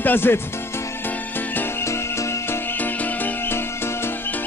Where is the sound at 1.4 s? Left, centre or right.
Left.